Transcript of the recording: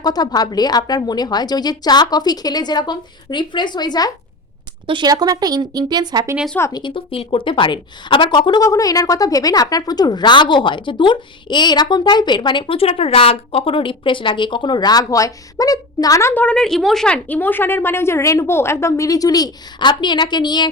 কথা ভাবলে আপনার মনে হয় যে ওই যে চা কফি খেলে যেরকম রিফ্রেশ হয়ে যায়, তো সেরকম একটা ইন্টেন্স হ্যাপিনেসও আপনি কিন্তু ফিল করতে পারেন। আবার কখনো কখনো এনার কথা ভেবে না আপনার প্রচুর রাগও হয় যে দূর এ এরকম টাইপের, মানে প্রচুর একটা রাগ, কখনো রিফ্রেশ লাগে, কখনো রাগ হয়, মানে নানান ধরনের ইমোশনের মানে ওই যে রেনবো একদম মিলিজুলি আপনি এনাকে নিয়ে।